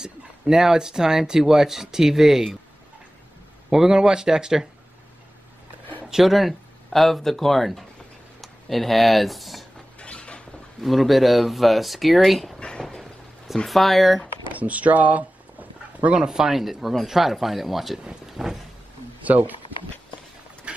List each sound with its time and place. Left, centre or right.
0.0 s speech: centre
3.7 s speech: centre
6.0 s speech: centre
9.9 s a sound: left
10.8 s speech: centre
12.5 s a sound: left
13.7 s speech: centre
14.5 s speech: right
16.2 s speech: centre
18.2 s vehicle: centre
19.2 s speech: right
20.7 s a sound: right